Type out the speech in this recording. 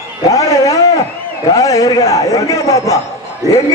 காளையா காளை இருக்கா? எங்க பாப்பா எங்க?